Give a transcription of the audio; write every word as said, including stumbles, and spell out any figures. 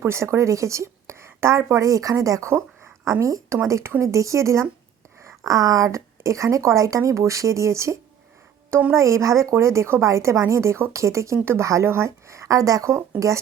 পরিষ্কার করে রেখেছি। তারপরে এখানে দেখো আমি তোমাদের একটুখানি দেখিয়ে দিলাম। আর এখানে কড়াইটা আমি বসিয়ে দিয়েছি। তোমরা এইভাবে করে দেখো, বাড়িতে বানিয়ে দেখো, খেতে কিন্তু ভালো হয়। আর দেখো গ্যাস।